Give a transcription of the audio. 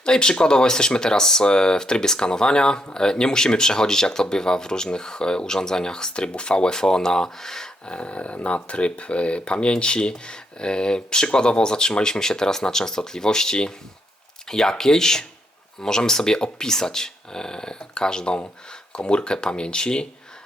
No i przykładowo jesteśmy teraz w trybie skanowania. Nie musimy przechodzić, jak to bywa w różnych urządzeniach, z trybu VFO na tryb pamięci. Przykładowo zatrzymaliśmy się teraz na częstotliwości jakiejś. Możemy sobie opisać każdą komórkę pamięci.